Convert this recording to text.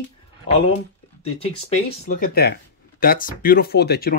All of them, they take space. Look at that. That's beautiful that you don't